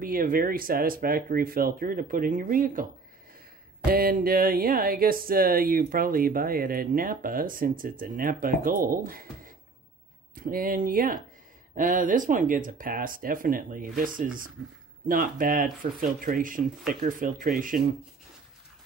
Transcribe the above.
Be a very satisfactory filter to put in your vehicle. And yeah, I guess you probably buy it at Napa since it's a Napa Gold. And yeah, this one gets a pass, definitely. This is not bad for filtration, thicker filtration.